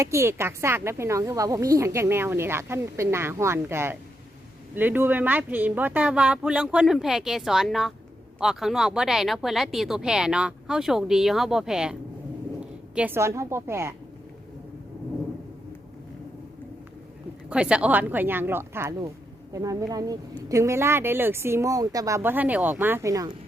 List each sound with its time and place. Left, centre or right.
0.0 s speech: centre
17.5 s speech: centre